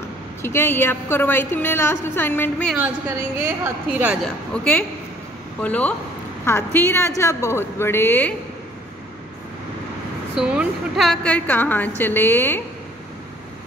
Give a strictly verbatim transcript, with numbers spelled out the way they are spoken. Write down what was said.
ठीक है, ये आपको करवाई थी मैंने लास्ट असाइनमेंट में, आज करेंगे हाथी राजा। ओके, बोलो, हाथी राजा बहुत बड़े, सूंड उठाकर कहाँ चले।